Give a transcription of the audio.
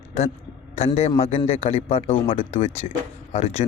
തന്റെ മകന്റെ കളിപ്പാട്ടവും അടുത്തുവെച്ച് അർജുൻ.